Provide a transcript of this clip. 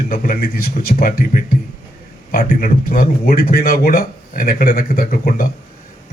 డబ్బులన్నీ తీసుకొచ్చి పార్టీ పెట్టి పార్టీ నడుపుతున్నారు. ఓడిపోయినా కూడా ఆయన ఎక్కడ వెనక్కి తగ్గకుండా.